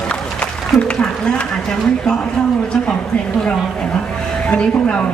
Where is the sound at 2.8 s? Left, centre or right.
Centre.